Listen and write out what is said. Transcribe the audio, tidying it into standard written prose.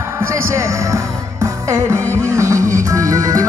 谢谢。的离去。